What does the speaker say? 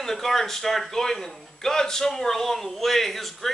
In the car and start going, and God, somewhere along the way, His grace.